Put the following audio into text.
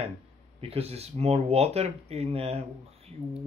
Because there's more water in.